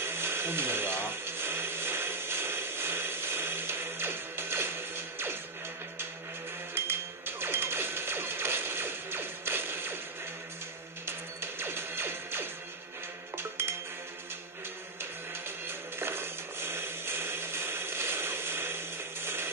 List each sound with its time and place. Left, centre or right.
0.0 s a sound: right
6.7 s music: right
11.1 s music: right
15.0 s music: right